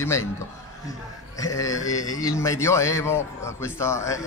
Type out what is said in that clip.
Il Medioevo, questa